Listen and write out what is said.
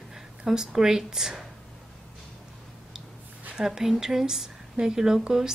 Comes great color patterns, Nike logos.